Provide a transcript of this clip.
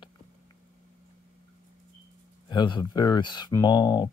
It has a very small